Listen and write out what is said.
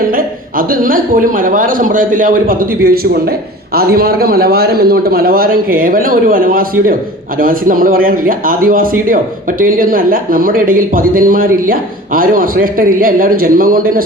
അത് എന്നാൽ പോലും മലവാര സമ്പ്രദായത്തിലെ ആ ഒരു പദ്ധതി ഉപയോഗിച്ചുകൊണ്ട് ആദിമാർഗ മലവാരം എന്നുകൊണ്ട് മലവാരം കേവലം ഒരു വനവാസിയുടെയോ, വനവാസി നമ്മൾ പറയാറില്ല, ആദിവാസിയുടെയോ മറ്റേതിന്റെ ഒന്നും അല്ല. നമ്മുടെ ഇടയിൽ പതിതന്മാരില്ല, ആരും അശ്രേഷ്ഠരില്ല, എല്ലാവരും ജന്മം കൊണ്ട് തന്നെ.